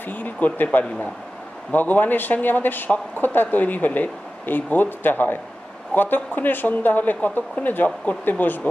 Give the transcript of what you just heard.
Feel করতে পারি না। ভগবানের সঙ্গে আমাদের সখ্যতা তৈরি হলে এই বোধটা হয়। কতক্ষণে সন্ধ্যা হলে কতক্ষণে জপ করতে বসবো।